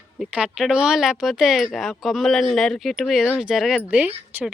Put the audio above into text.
కట్టడమో లేకపోతే ఆ కొమ్మలన్నీ నరికిటమో ఏదో ఒకటి జరగద్ది. చూడు.